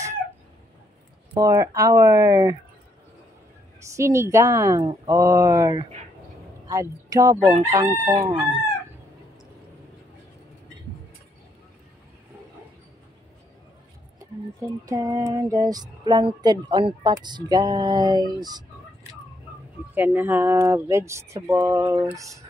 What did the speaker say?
For our sinigang or adobong kangkong. Tan, tan, tan. Just planted on pots, guys. You can have vegetables.